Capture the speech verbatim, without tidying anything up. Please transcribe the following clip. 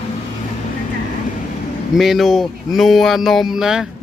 เมนูนัวนมนะ